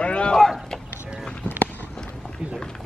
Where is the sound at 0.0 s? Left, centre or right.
Left.